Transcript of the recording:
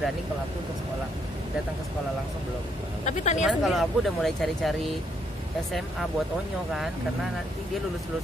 Berani kalau aku untuk sekolah, datang ke sekolah langsung belum. Tapi Tania Cuman kalau aku udah mulai cari-cari SMA buat Onyo kan, karena nanti dia lulus-lulus.